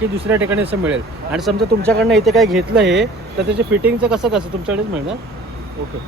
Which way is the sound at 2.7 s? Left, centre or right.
Right.